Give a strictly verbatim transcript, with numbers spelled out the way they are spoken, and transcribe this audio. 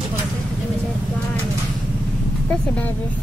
Kita sudah.